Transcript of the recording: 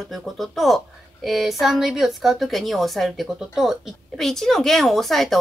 ということと、3の指を使うときは2を押さえるということと、やっぱり1の弦を押さえた。